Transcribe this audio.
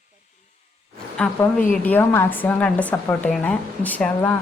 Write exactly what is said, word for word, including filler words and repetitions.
അപ്പം video maximum കണ്ട് support ചെയ്യണേ, ഇൻഷാ അല്ലാ.